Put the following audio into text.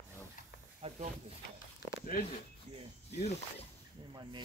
I built this place. Did you? Yeah. Beautiful. Me and my neighbor.